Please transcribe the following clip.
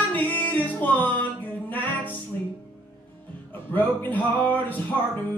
I need is one good night's sleep. A broken heart is hard to